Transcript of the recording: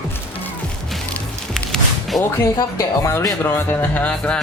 โอเคครับแกะออกมาเรียบร้อยแล้วนะฮะหน้า